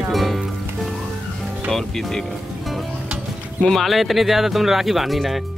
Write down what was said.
100 रुपये देगा। वो मालूम इतनी ज्यादा तुमने राखी बांधी ना है।